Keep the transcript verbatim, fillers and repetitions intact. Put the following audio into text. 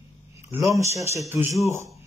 L'homme cherche toujours.